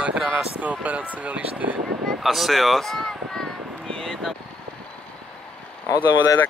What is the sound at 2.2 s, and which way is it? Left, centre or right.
Speech, centre.